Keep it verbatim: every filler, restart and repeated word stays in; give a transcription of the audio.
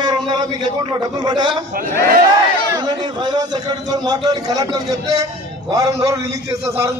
ఉన్నారా? మీకు అకౌంట్ లో డబ్బులు పడ్డాయా? నిన్న నేను ఫైనాన్స్ సెక్రటరీతో మాట్లాడి కలెక్టర్ చెప్తే వారం రోజులు రిలీజ్ చేస్తా సార్.